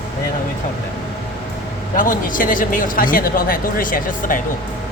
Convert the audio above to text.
发现它会跳出来。然后你现在是没有插线的状态，都是显示400度。